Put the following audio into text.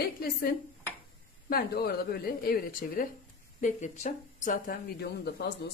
Beklesin. Ben de orada böyle evire çevire bekleteceğim. Zaten videomun da fazla.